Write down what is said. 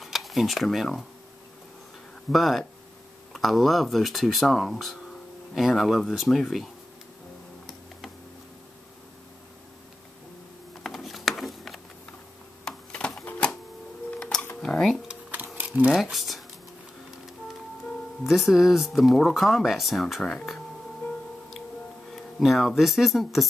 instrumental. But I love those two songs, and I love this movie. Alright, next, this is the Mortal Kombat soundtrack. Now, this isn't the